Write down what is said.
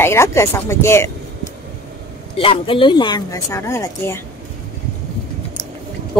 Đậy đất rồi xong rồi che, làm cái lưới lan rồi sau đó là che.